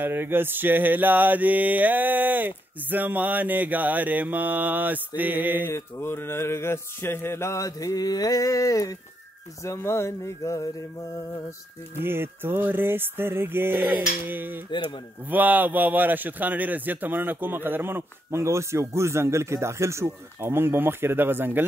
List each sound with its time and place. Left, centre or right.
0.0 s a man's voice: right
5.7 s mantra: left
9.6 s mantra: left
12.0 s a man's voice: right